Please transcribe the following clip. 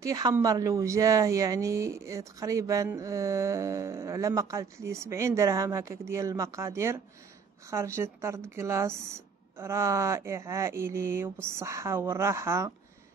كيحمر الوجه. يعني تقريبا على ما قالت لي 70 درهم هكاك ديال المقادير. خرجت tarte glace رائع عائلي وبالصحة والراحة.